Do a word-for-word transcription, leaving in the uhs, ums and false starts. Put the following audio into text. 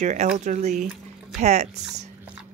Your elderly pets.